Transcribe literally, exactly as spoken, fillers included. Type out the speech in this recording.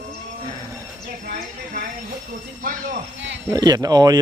ละเอียดออดี